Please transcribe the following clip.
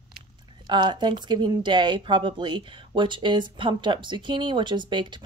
Thanksgiving Day probably, which is pumped up zucchini, which is baked